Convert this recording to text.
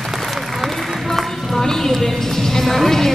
Brothers Bonnie Eubanks and Matt Rainier.